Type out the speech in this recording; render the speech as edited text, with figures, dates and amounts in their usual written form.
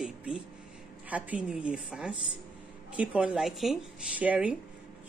Happy New Year, fans. Keep on liking, sharing.